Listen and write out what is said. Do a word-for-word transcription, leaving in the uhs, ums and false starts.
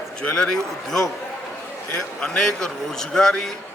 Jewellery ઉદ્યોગ એ અનેક રોજગારી.